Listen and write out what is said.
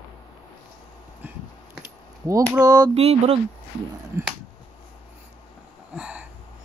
Oh, grabe, bro.